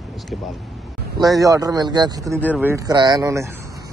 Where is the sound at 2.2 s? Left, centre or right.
Centre.